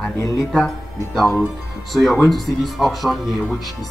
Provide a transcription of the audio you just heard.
And then later you download. So you're going to see this option here, which is